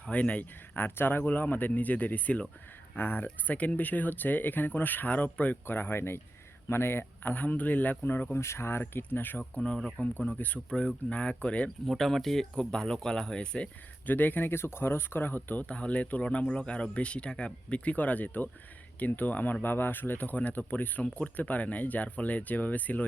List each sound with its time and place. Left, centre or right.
0.0 s speech: left
0.8 s speech: left
8.4 s speech: left
9.4 s speech: centre
10.0 s speech: left
11.9 s speech: centre
14.1 s speech: left